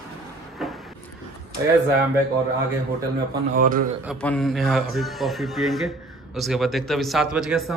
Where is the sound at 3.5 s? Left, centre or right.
Right.